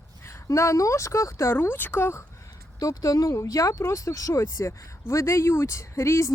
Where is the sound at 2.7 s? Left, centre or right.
Left.